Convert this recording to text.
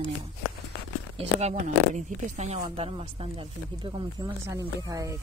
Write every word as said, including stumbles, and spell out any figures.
Y eso que, bueno, al principio este año aguantaron bastante. Al principio, como hicimos esa limpieza de